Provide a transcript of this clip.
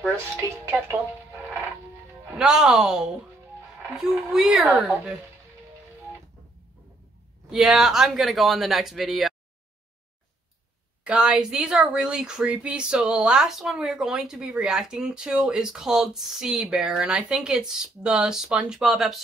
Rusty kettle. No! You weird. Yeah, I'm gonna go on the next video. Guys, these are really creepy. So the last one we're going to be reacting to is called Sea Bear, and I think it's the SpongeBob episode.